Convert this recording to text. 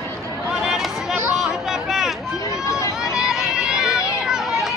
Come on, Eddie, see that ball, hit that bat.